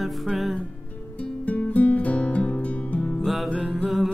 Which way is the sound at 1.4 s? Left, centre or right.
Left.